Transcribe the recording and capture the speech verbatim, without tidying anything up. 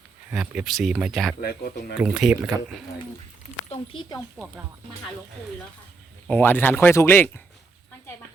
ครับ FC มาจาก แล้วก็ตรงนั้น กรุงเทพนะครับ ตรงที่จอมปลวกเราอะมาหาหลวงปู่อยู่แล้วค่ะ โอ้อธิษฐานค่อยถูกเลข ตั้งใจมา